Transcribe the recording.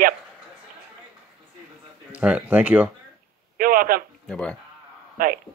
Yep. All right, thank you. You're welcome. Yeah, bye. Bye.